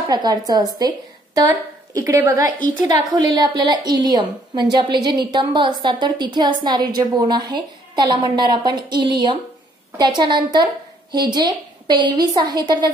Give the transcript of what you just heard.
प्रकारचं असते. तर इकडे बघा, इथे दाखवलेलं आपल्याला इलियम म्हणजे आपले जे नितंब असतात तर तिथे असणारे जे बोन आहे त्याला म्हणणार आपण इलियम. त्याच्यानंतर हे जे पेल्विस आहे तर.